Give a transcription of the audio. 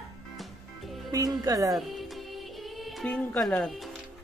Pink color, pink color.